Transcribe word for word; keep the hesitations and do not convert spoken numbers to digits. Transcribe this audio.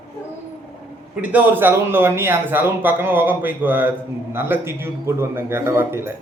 இப்படித்தான் ஒரு சலூனில் பண்ணி அந்த சலூன் பக்கமே உக்காந்து போய் நல்லா திட்டி விட்டு போட்டு வந்தேன் கெட்ட வார்த்தையில்.